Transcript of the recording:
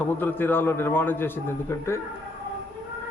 సముద్ర తీరాల్లో నిర్మాణం చేసింది ఎందుకంటే.